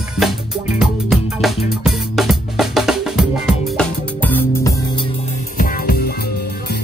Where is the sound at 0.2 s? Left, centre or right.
Centre.